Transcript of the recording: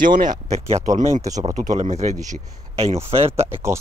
Perché attualmente soprattutto l'M13 è in offerta e costa